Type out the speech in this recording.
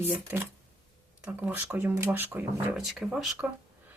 Так, важко йому, важко йому, дівчатки, важко.